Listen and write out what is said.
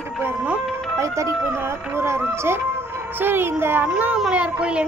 போயிருந்தோம். 5:30க்கு போயிருந்தோம், நல்லா குளிராக இருந்துச்சு. சரி, இந்த அண்ணாமலையார் கோயில்.